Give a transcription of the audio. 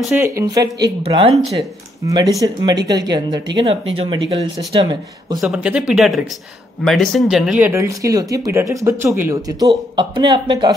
से इनफैक्ट एक ब्रांच है मेडिसिन मेडिकल के अंदर, ठीक है ना, अपनी जो मेडिकल सिस्टम है उसे अपन कहते हैं paediatrics. Medicine generally adults के लिए होती है, पीडियाट्रिक्स बच्चों के लिए होती है। तो अपने आप में काफी।